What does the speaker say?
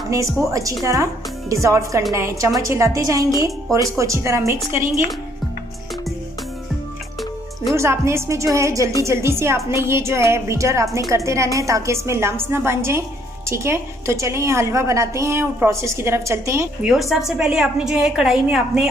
आपने इसको अच्छी तरह डिसॉल्व करना है। चम्मच हिलाते जाएंगे और इसको अच्छी तरह मिक्स करेंगे। व्यूअर्स, आपने इसमें जो है जल्दी जल्दी से आपने ये जो है बीटर आपने करते रहना है ताकि इसमें लम्प्स ना बन जाएं, ठीक है। तो चलें ये हलवा बनाते हैं और प्रोसेस की तरफ चलते हैं। व्यूअर्स, सबसे पहले आपने जो है कढ़ाई में आपने